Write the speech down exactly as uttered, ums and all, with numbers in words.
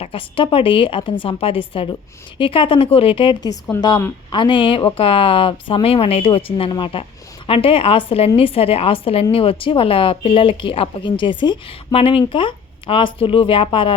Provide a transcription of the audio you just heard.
కష్టపడి అతను సంపాదిస్తాడు. ఇక అతనికి రిటైర్డ్ తీసుకుందాం అనే ఒక సమయం అనేది వచ్చిందనమాట. అంటే ఆస్తులన్నీ సరే, ఆస్తులన్నీ వచ్చి వాళ్ళ పిల్లలకి అప్పగించేసి మనం ఇంకా ఆస్తులు వ్యాపారాలు.